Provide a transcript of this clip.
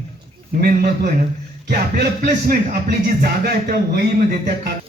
Main महत्व आहे ना की आपल्याला प्लेसमेंट, आपली जी जागा आहे त्या वहीमध्ये त्या.